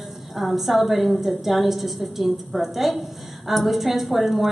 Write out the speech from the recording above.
Celebrating the Downeaster's 15th birthday. We've transported more